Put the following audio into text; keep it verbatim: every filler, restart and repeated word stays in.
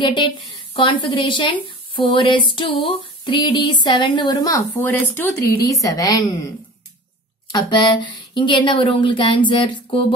Get it? Configuration four s two three d seven வருமா? Four s two three d seven. அப்ப இங்க என்ன வரும் உங்களுக்கு ஆன்சர்?